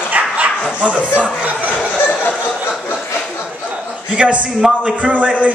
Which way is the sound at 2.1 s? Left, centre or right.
Left.